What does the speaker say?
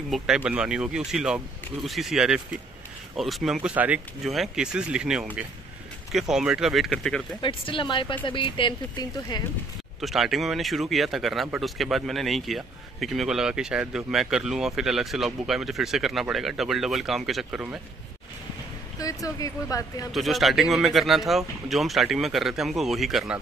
Book type बनवानी होगी उसी लॉग, उसी CRF की, और उसमें हमको सारे जो है केसेस लिखने होंगे। उसके फॉर्मेट का वेट करते करते, बट स्टिल हमारे पास अभी 10-15 तो है। तो स्टार्टिंग में मैंने शुरू किया था करना, बट उसके बाद मैंने नहीं किया क्योंकि मेरे को लगा कि शायद मैं कर लूँ और फिर अलग से लॉग बुक आए, मुझे फिर से करना पड़ेगा डबल डबल काम के चक्करों में। तो it's okay, कोई बात नहीं। तो जो स्टार्टिंग में हमें करना था, जो हम स्टार्टिंग में कर रहे थे, हमको वही करना।